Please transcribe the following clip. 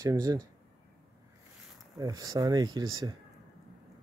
Bahçemizin efsane ikilisi.